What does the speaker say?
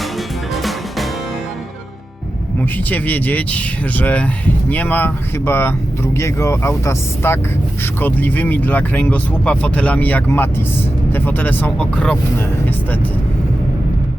Musicie wiedzieć, że nie ma chyba drugiego auta z tak szkodliwymi dla kręgosłupa fotelami jak Matiz. Te fotele są okropne, niestety.